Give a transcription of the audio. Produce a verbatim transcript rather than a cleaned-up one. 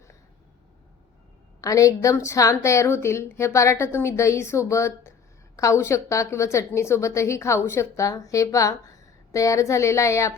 आणि एकदम छान तयार होतील. हे पराठा तुम्ही दहीसोबत खाऊ शकता किंवा चटणीसोबतही खाऊ शकता. हे पहा, तयार झालेला आहे.